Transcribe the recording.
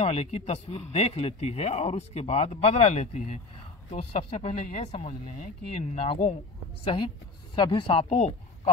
वाले की तस्वीर देख लेती है और उसके बाद बदला लेती है। तो सबसे पहले ये समझ लें कि नागों सहित सभी सांपों का।